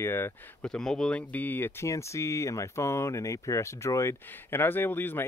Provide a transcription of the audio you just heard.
With a Mobilinkd TNC and my phone and APRS Droid, and I was able to use my